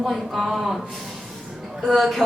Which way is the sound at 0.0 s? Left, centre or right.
Centre.